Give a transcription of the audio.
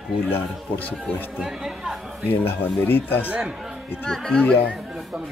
Por supuesto. Miren las banderitas, Etiopía.